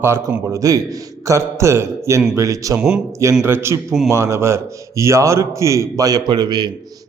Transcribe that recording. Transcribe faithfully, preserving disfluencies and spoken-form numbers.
பார்க்கும் பொழுது, கர்த்தர் என் வெளிச்சமும் என் இரட்சிப்புமானவர், யாருக்கு பயப்படுவேன்?